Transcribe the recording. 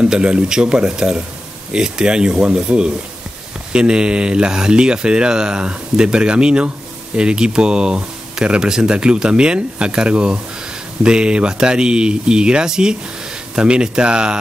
La luchó para estar este año jugando al fútbol. Tiene la Liga Federada de Pergamino, el equipo que representa al club también, a cargo de Bastari y Grassi. También está